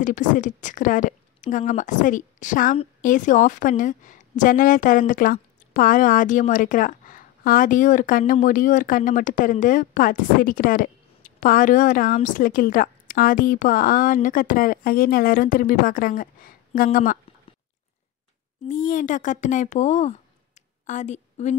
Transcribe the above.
சிரிப்பு சிரிச்சுக்கிறாரு. கங்கம்மா, சரி Sham AC off பண்ணு, ஜன்னலை திறந்துக்கலாம். பாரு ஆதியை முறைக்கிறா. ஆதி ஒரு கண்ணை மூடி ஒரு கண்ணை மட்டும் திறந்து பார்த்து சிரிக்கிறாரு. பாரு அவர் ஆர்ம்ஸில் கிள்றா. ஆதி இப்போ ஆன்னு கத்துறாரு. அகைன் எல்லாரும் திரும்பி பார்க்குறாங்க. கங்கம்மா, நீ ஏன்டா கத்துன இப்போது? ஆதி.